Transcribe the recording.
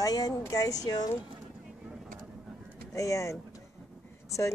Ayan guys yung ayan. So,